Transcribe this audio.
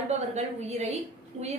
வாழ்பவர்கள் உயிரை.